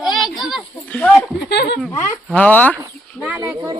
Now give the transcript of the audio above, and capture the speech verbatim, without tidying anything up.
हा. नालायक.